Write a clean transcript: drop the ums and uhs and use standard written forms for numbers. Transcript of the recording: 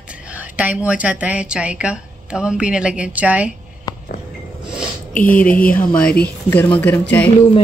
Time हुआ जाता है चाय का, तो अब हम पीने लगे हैं चाय। ये रही हमारी गर्मा गर्म चाय।